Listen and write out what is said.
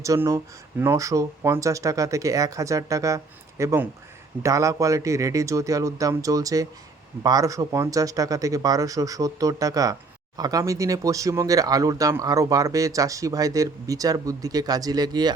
জন্য 950 টাকা থেকে 1000 টাকা এবং ডালা কোয়ালিটি রেডি জ্যোতি আলুর দাম চলছে 1250 টাকা থেকে 1270 টাকা। আগামী দিনে পশ্চিমবঙ্গের আলুর দাম আরও বাড়বে। চাষি ভাইদের বিচার বুদ্ধিকে কাজে লাগিয়ে।